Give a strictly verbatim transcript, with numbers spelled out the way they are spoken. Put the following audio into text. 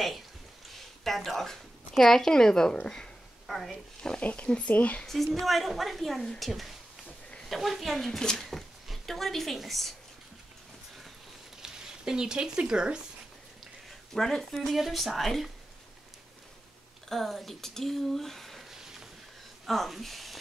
Hey, bad dog. Here, I can move over. All right. That way I can see. She says, no, I don't want to be on YouTube. Don't want to be on YouTube. Don't want to be famous. Then you take the girth, run it through the other side. Uh, do do do. Um.